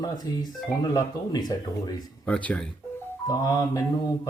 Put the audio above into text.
سی سن لت، اوہ نہیں سیٹ ہو رہی سی۔ اچھا جی۔ تاں مینوں۔